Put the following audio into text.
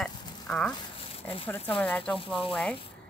Off and put it somewhere that it don't blow away.